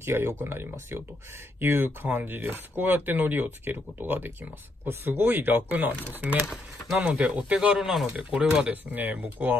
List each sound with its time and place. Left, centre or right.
0.0 s speech: right
7.5 s speech: centre
8.9 s speech: right